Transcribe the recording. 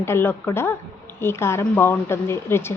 వంటల్లో కూడా ఈ కారం బాగుంటుంది రుచి.